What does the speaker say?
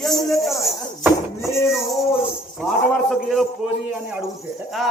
నేను పాట వరుసకు ఏదో పోనీ అని అడిగితే.